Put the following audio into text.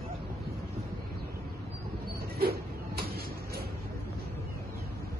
(no speech)